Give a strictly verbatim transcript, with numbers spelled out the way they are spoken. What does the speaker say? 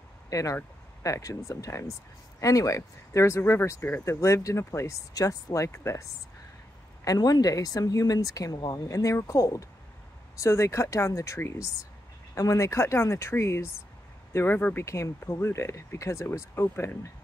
in our actions sometimes. Anyway, there was a river spirit that lived in a place just like this. And one day, some humans came along and they were cold. So they cut down the trees. And when they cut down the trees, the river became polluted because it was open.